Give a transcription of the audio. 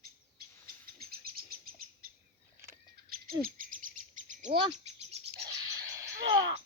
О!